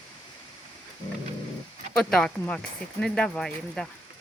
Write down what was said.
Отак, Максик, не давай їм, да.